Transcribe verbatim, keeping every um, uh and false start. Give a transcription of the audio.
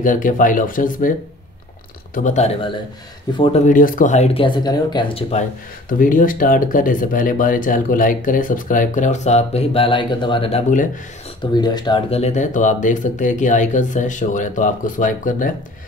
करके file options में। तो बताने वाला है कि फ़ोटो वीडियोस को हाइड कैसे करें और कैसे छिपाएं। तो वीडियो स्टार्ट करने से पहले हमारे चैनल को लाइक करें, सब्सक्राइब करें और साथ में ही बेल आइकन दबाना ना भूलें। तो वीडियो स्टार्ट कर लेते हैं। तो आप देख सकते हैं कि आइकन्स है, शो है, तो आपको स्वाइप करना है।